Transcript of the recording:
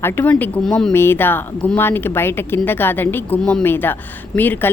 అటువంటి గుమ్మం మీద, గుమ్మానికి బయట కింద కాదండి, గుమ్మం మీద మీరు.